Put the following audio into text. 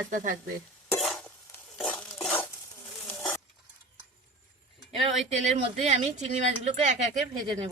ভাজতে থাকবে। এবার ওই তেলের মধ্যেই আমি চিংড়ি মাছগুলোকে একে একে ভেজে নেব।